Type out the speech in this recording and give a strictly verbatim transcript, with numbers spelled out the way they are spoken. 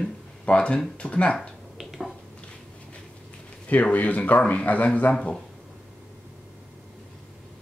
Button to connect. Here we're using Garmin as an example.